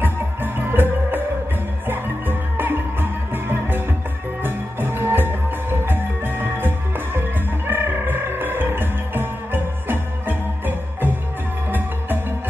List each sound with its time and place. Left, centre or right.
0.0 s music: right
11.7 s music: right